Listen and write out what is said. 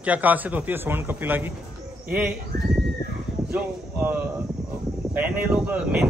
क्या खासियत होती है स्वर्ण कपिला की? ये जो बहनें लोग मेहंदी।